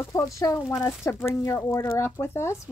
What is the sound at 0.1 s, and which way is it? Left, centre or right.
Speech, left.